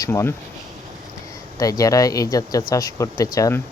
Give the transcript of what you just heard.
মণ। তাই যারা এই জাতটা চাষ করতে চান।